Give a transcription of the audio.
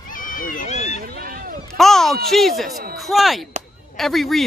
Oh, Jesus Christ! Every reason.